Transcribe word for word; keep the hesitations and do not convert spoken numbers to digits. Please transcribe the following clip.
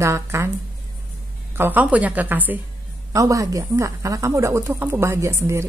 Kalau kamu punya kekasih, kamu bahagia? Enggak, karena kamu udah utuh, kamu bahagia sendiri.